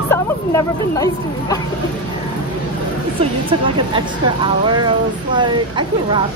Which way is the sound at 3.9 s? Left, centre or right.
Centre.